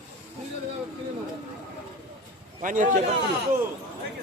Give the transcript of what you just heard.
5000 টাকা কিলো।